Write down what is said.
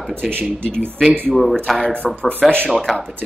Competition? Did you think you were retired from professional competition?